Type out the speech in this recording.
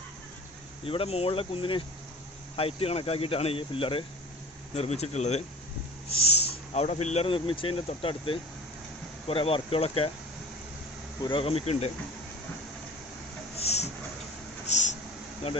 ഇവിടെ മുകളിലെ കുന്നിന് ഹൈറ്റ് കണക്കാക്കിയിട്ടാണ് ഈ പില്ലർ നിർമ്മിച്ചിട്ടുള്ളത്. അവിടെ പില്ലർ നിർമ്മിച്ചതിന്റെ തൊട്ടടുത്ത് കുറേ വർക്കുകളൊക്കെ പുരോഗമിക്കുന്നുണ്ട്.